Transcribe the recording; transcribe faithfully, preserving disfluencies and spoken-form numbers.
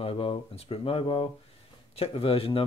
Mobile and Sprint Mobile. Check the version number.